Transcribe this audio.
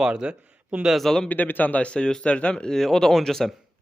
Vardı. Bunu da yazalım. Bir de bir tane daha size göstereceğim. O da 10 sem.